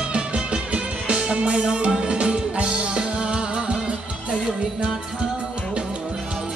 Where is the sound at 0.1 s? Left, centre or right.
Right.